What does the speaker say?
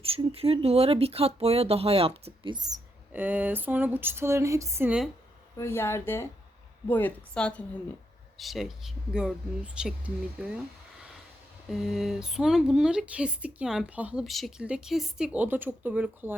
Çünkü duvara bir kat boya daha yaptık biz. Sonra bu çıtaların hepsini böyle yerde boyadık. Zaten hani şey gördünüz, çektim videoya. Sonra bunları kestik, yani pahlı bir şekilde kestik. O da çok da böyle kolay.